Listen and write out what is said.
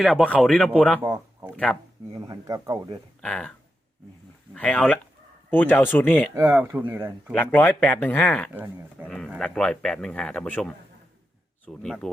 แล้วบ่เขาดีนะปูเนาะ บ่เขา ครับ นี่มันหันเก้าเก้าเดือน ให้เอาละปูจะเอาสูตรนี้ เออเอาชุดนี้เลยชุด หลักร้อย815 เออนี่8 หลักร้อย815ท่านผู้ชม สูตรนี้ปู